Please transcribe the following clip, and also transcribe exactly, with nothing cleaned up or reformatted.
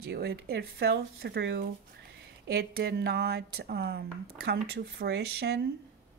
You. It, it fell through. It did not um, come to fruition.